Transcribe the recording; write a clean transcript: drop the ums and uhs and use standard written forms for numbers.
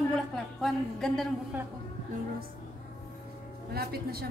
Bulaklak. Ganda ng bulaklak ko. Ng rose. Malapit na siya.